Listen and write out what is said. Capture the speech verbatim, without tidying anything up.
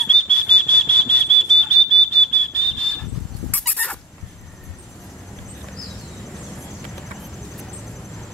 (no speech)